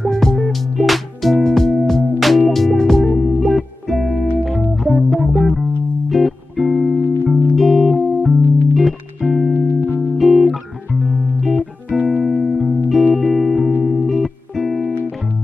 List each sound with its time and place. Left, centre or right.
0.1 s music: centre
11.9 s music: centre
12.2 s music: centre